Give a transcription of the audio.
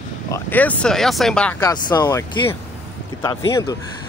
Ó, essa embarcação aqui, que tá vindo,